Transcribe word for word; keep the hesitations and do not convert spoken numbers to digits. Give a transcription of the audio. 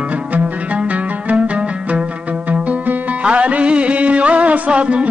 حالي وسط.